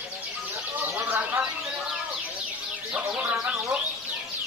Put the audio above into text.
Ungu berangkat. Ungu berangkat, ungu.